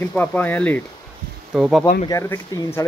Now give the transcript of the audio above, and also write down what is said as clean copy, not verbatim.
लेकिन पापा आए हैं लेट, तो पापा हमें कह रहे थे कि 3 साढ़े।